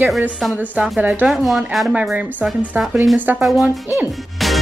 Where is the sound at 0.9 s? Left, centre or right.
Centre.